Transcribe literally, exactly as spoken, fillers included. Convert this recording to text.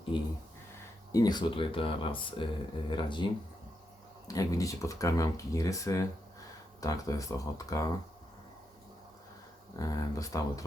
I, i niech sobie tutaj teraz y, y, radzi. Jak widzicie, podkarmiam kirysy. Tak, to jest ochotka. E, Dostały